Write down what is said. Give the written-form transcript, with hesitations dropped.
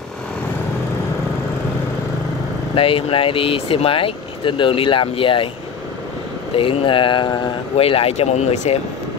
Đây hôm nay đi xe máy trên đường đi làm về, tiện quay lại cho mọi người xem.